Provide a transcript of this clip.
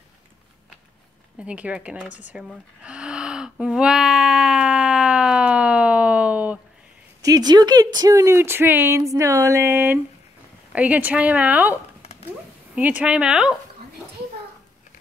I think he recognizes her more. Wow! Did you get two new trains, Nolan? Are you going to try them out? You going to try them out? On the table.